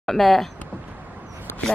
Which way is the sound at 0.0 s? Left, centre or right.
Centre.